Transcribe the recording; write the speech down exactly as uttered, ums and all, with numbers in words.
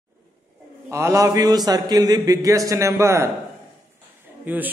All of you circle the biggest number. You.